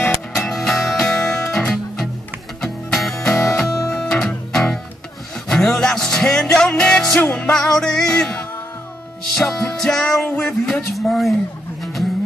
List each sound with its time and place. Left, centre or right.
0.4 s music: centre
2.6 s music: centre
7.2 s music: centre
7.5 s music: centre
9.3 s speech: centre
11.8 s a sound: centre